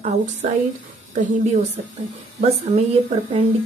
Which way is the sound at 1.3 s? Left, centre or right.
Right.